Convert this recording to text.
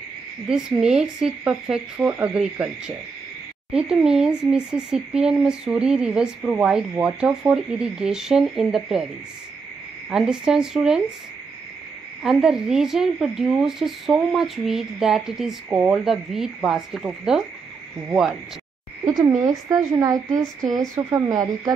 This makes it perfect for agriculture. It means Mississippi and Missouri rivers provide water for irrigation in the prairies. Understand, students? And the region produced so much wheat that it is called the wheat basket of the world. It makes the United States of America